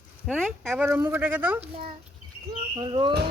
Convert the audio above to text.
হ্যাঁ, একবার রম্মুকে ডেকে দাও। রো।